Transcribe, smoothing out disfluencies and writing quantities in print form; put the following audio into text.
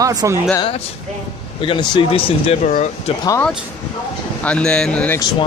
Apart from that, we're going to see this Endeavour depart, and then the next one.